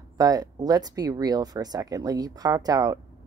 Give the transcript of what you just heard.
But let's be real for a second. Like, you popped out.